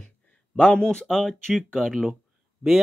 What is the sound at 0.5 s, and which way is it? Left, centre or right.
Speech, centre.